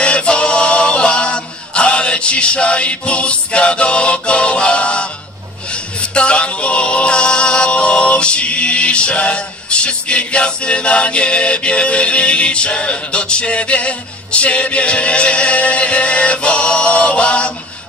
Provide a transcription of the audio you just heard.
Wołam, ale cisza i pustka dookoła. W taką ciszę wszystkie gwiazdy na niebie wyliczę. Do ciebie, ciebie wołam.